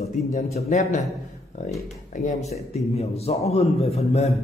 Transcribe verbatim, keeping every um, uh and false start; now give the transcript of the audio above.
Tin nhắn chấm net này. Đấy, anh em sẽ tìm hiểu rõ hơn về phần mềm.